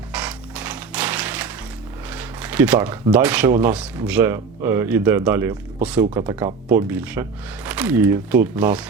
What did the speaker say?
І так, далі у нас вже йде далі посилка така побільше. І тут у нас